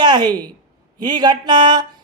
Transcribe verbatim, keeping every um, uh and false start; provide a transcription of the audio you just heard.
आहे. ही घटना.